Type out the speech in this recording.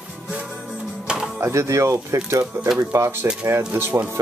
I did the old picked up every box they had. This one